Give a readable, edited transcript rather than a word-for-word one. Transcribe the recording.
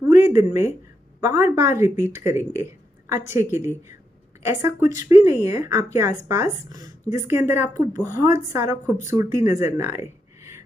पूरे दिन में बार बार रिपीट करेंगे अच्छे के लिए। ऐसा कुछ भी नहीं है आपके आसपास जिसके अंदर आपको बहुत सारा खूबसूरती नज़र ना आए।